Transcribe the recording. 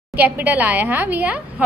Capital I हा विहा.